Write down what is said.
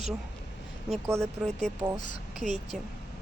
Ніколи пройти повз квітів.